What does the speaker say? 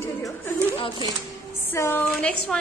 Okay, so next one.